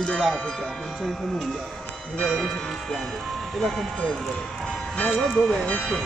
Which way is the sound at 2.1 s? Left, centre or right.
Centre.